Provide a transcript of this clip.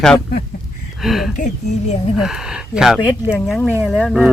ครับ เลี้ยงไก่จีเลี้ยง ครับ เป็ดเลี้ยงหยังแน่แล้วนะ